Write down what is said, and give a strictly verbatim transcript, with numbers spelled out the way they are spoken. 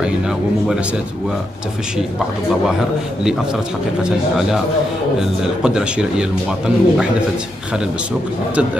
معينة وممارسات وتفشي بعض الظواهر اللي أثرت حقيقة على القدرة الشرائية للمواطن وأحدثت خلل بالسوق.